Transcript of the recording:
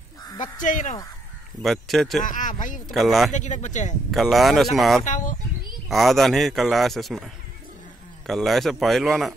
बच्चे इनो। बच्चे चे। कल्ला। बच्चे। कल्लान इसमा आदान ही कल्ला इसमा। कल्ला से पैलवाना।